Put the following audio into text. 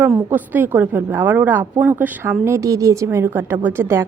মুখস্থই করে ফেলবে। আবার ওরা আপন ওকে সামনে দিয়ে দিয়েছে মেনু কার্ডটা, বলছে দেখ।